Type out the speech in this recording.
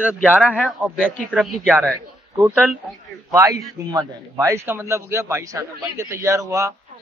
तरफ 11 है और बैक की तरफ भी 11 है। टोटल 22 गुम्बद है। 22 का मतलब हो गया 22 आदम बन के तैयार हुआ।